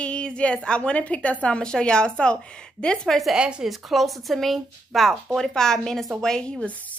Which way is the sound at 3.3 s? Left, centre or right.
Centre.